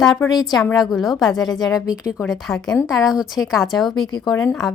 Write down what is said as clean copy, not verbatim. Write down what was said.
তারপরে এই চামড়াগুলো বাজারে যারা বিক্রি করে থাকেন তারা হচ্ছে কাঁচাও বিক্রি করেন।